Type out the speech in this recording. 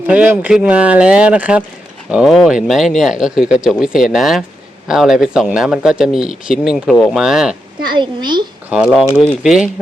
เพิ่มขึ้นมาแล้วนะครับ โอ้เห็นไหมเนี่ยก็คือกระจกวิเศษนะถ้าเอาอะไรไปส่องนะมันก็จะมีอีกชิ้นหนึ่งโผล่ออกมา จะเอาอีกไหม ขอลองดูอีกสิ